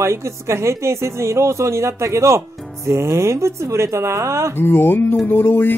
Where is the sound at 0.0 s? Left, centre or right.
Right.